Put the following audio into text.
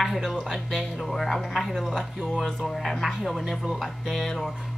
Hair to look like that, or I want my hair to look like yours, or my hair will never look like that, or